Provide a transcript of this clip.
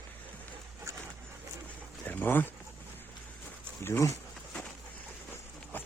Derman. Oğlum.